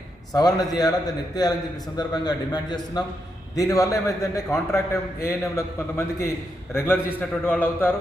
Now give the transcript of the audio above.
సవరణ చేయాలా, దాన్ని ఎత్తేయాలని చెప్పి సందర్భంగా డిమాండ్ చేస్తున్నాం. దీనివల్ల ఏమైందంటే కాంట్రాక్ట్ ఏఎన్ఎంలకు కొంతమందికి రెగ్యులర్ చేసినటువంటి వాళ్ళు అవుతారు.